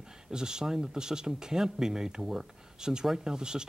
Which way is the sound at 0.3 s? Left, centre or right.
Centre.